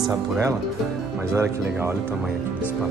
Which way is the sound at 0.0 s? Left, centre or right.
Centre.